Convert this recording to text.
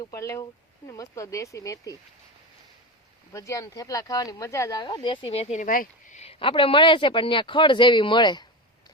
ઉપર લેવું ને મસ્ત દેશી મેથી, ભજીયા થેપલા ખાવાની મજા જ આવે હો દેશી મેથીની. ભાઈ, આપણે મળે છે પણ ત્યાં ખડ જેવી મળે.